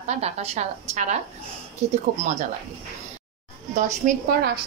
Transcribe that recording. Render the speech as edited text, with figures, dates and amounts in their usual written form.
ডাঁটা ছাড়া খেতে খুব মজা লাগে। 10 মিনিট পর।